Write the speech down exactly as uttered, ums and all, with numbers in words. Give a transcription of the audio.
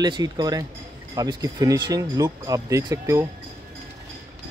Seat cover हैं, आप इसकी फिनिशिंग लुक आप देख सकते हो।